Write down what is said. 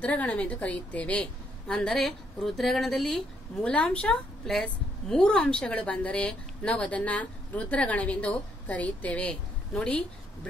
ರುದ್ರಗಣವೆಂದು ಕರೆಯುತ್ತೇವೆ. ಅಂದರೆ ರುದ್ರಗಣದಲ್ಲಿ ಮೂಲಾಂಶ ಪ್ಲಸ್ 3 ಅಂಶಗಳು ಬಂದರೆ ನಾವು ಅದನ್ನ ರುದ್ರಗಣವೆಂದು ಕರೆಯುತ್ತೇವೆ. ನೋಡಿ.